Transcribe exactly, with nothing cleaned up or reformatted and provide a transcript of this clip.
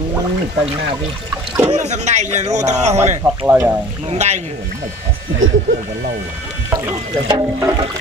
ទៅណាវិញ សំដែងរត់ទាំងអស់នេះ ផឹកឡើយហើយ សំដែង មិនអស់ឡូ។